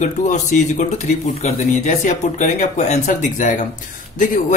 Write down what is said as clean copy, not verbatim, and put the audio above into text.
2 और c is equal to 3 put कर देनी है। जैसे आप पुट करेंगे आपको आंसर दिख जाएगा। देखिए।